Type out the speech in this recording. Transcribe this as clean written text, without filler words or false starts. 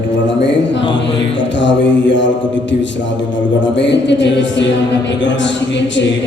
നൽകണമേ. കർത്താവെ, ഇയാൾക്ക് നിത്യവിശ്രാന്തി നൽകണമേ. പ്രകാശിക്കുകയും ചെയ്യട്ടെ.